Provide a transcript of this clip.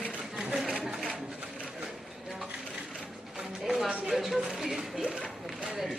Şey çok büyük değil mi? Evet.